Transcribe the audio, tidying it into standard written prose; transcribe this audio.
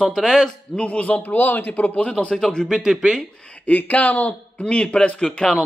113 nouveaux emplois ont été proposés dans le secteur du BTP et 40 000, presque.